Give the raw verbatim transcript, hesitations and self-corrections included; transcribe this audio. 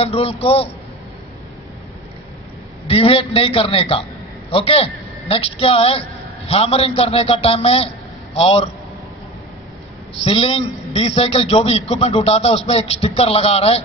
Rule को deviate नहीं करने का। ओके, नेक्स्ट क्या है, हैमरिंग करने का टाइम में और सीलिंग, डी साइकिल जो भी इक्विपमेंट उठाता है उसमें एक स्टिकर लगा रहा है।